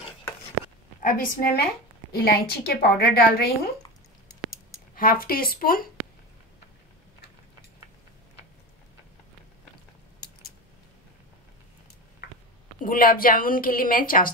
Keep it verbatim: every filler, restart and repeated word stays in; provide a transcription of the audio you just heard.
अब इसमें मैं इलायची के पाउडर डाल रही हूँ, half tea spoon. Gulab jamun के लिए मैं चाशनी।